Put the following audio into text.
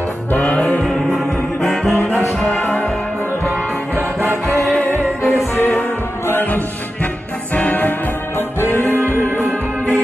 Bei den Donauschwaben, ja, da geht es immer lustig zu.